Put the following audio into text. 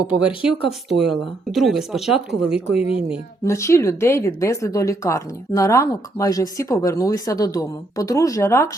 Поверхівка встояла, вдруге з початку Великої війни. Вночі людей відвезли до лікарні. На ранок майже всі повернулися додому. Подружжя Ракш.